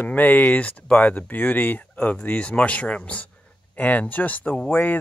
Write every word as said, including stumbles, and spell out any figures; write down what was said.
Amazed by the beauty of these mushrooms and just the way